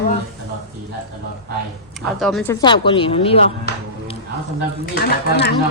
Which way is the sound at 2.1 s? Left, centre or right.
Centre.